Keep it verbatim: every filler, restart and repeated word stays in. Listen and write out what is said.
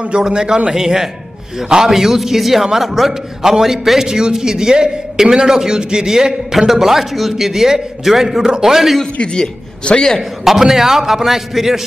जोड़ने का नहीं है। आप यूज कीजिए हमारा प्रोडक्ट, आप हमारी पेस्ट यूज कीजिए, इम्यूनोडॉक यूज कीजिए, thunder blast use कीजिए, joint cuter oil use कीजिए, सही है। अपने आप अपना एक्सपीरियंस।